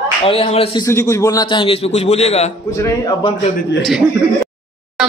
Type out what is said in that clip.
और ये हमारे शिशु जी कुछ बोलना चाहेंगे इस पे, कुछ बोलिएगा? कुछ नहीं, अब बंद कर दीजिए।